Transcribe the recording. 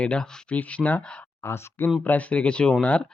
এটা ফিক্স না, asking price রেখেছে ওনার।